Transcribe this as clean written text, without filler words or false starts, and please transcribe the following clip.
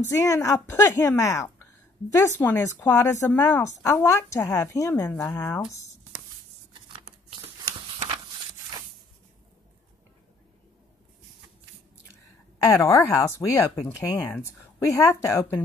In, I put him out. This one is quiet as a mouse. I like to have him in the house. At our house, we open cans. We have to open